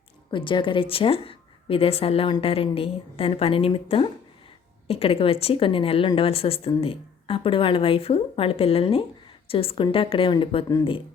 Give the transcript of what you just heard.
ఉద్యోగరీత్యా విదేశాల్లో ఉంటారండి. తన పని నిమిత్తం ఇక్కడికి వచ్చి కొన్ని నెలలు ఉండవలసి వస్తుంది. అప్పుడు వాళ్ళ వైఫ్ వాళ్ళ పిల్లల్ని చూసుకుంటూ అక్కడే ఉండిపోతుంది.